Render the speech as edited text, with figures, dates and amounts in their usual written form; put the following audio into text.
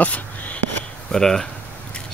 But